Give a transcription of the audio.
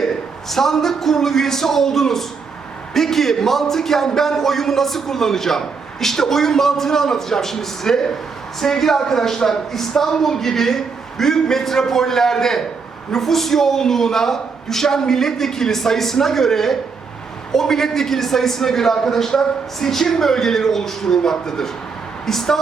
Sandık kurulu üyesi oldunuz. Peki mantıken ben oyumu nasıl kullanacağım? İşte oyun mantığını anlatacağım şimdi size. Sevgili arkadaşlar, İstanbul gibi büyük metropollerde nüfus yoğunluğuna düşen milletvekili sayısına göre, o milletvekili sayısına göre arkadaşlar seçim bölgeleri oluşturulmaktadır. İstanbul